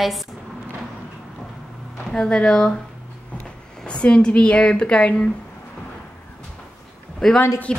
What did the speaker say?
A little soon-to-be herb garden. We wanted to keep